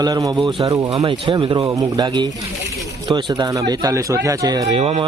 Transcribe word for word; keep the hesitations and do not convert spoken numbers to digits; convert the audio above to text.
કલરમાં બહુ સારું. આમાંય છે મિત્રો અમુક ડાગી, તોય છતાં આના બેતાલીસો થયા છે. રહેવામાં.